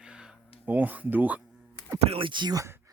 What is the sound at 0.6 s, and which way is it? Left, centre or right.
Speech, right.